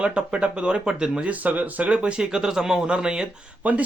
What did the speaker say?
टप्प्याटप्प्याद्वारे पडतात, म्हणजे सगळे पैसे एकत्र जमा होणार नाहीयेत, पण ते.